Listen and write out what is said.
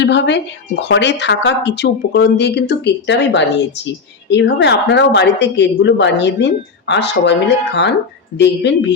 ভাবে ঘরে থাকা কিছু উপকরণ দিয়ে কিন্তু কেকটা আমি বানিয়েছি। এইভাবে আপনারাও বাড়িতে কেকগুলো বানিয়ে দিন আর সবাই মিলে খান, দেখবেন।